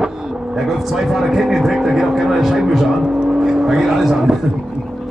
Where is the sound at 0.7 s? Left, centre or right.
Centre.